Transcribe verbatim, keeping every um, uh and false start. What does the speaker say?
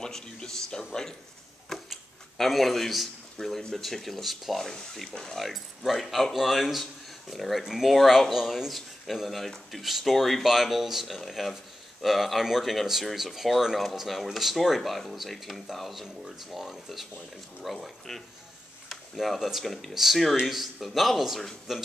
Much do you just start writing? I'm one of these really meticulous plotting people. I write outlines, and then I write more outlines, and then I do story Bibles, and I have, uh, I'm working on a series of horror novels now where the story Bible is eighteen thousand words long at this point and growing. Mm. Now that's gonna be a series. The novels are themselves.